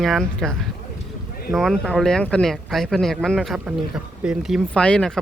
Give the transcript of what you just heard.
งานกะ นอนเอาแรงแผนกไผแผนกมันนะครับ อันนี้ครับเป็นทีมไฟนะครับ